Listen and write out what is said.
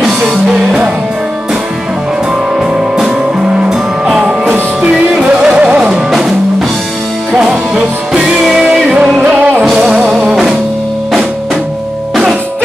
Said, yeah. I'm the stealer, come to steal your love.